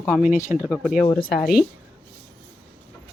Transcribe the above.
Combination இருக்கக்கூடிய ஒரு saree.